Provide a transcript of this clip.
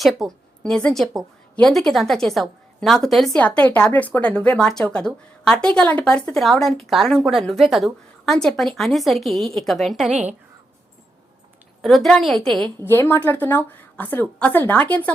చెప్పు, నిజం చెప్పు, ఎందుకు ఇదంతా చేశావు? నాకు తెలిసి అత్తయ్య టాబ్లెట్స్ కూడా నువ్వే మార్చావు కదూ, అత్తయ్యకి అలాంటి పరిస్థితి రావడానికి కారణం కూడా నువ్వే కదూ అని చెప్పని అనేసరికి ఇక వెంటనే రుద్రాణి అయితే ఏం మాట్లాడుతున్నావు, అసలు నాకేం